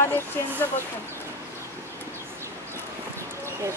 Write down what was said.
Edeceğinize bakın.